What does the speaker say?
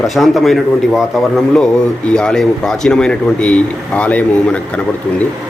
ప్రశాంతమైనటువంటి వాతావరణంలో ఈ ఆలయము, ప్రాచీనమైనటువంటి ఆలయము మనకు కనబడుతుంది.